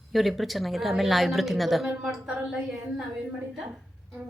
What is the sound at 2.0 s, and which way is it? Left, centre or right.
Speech, centre.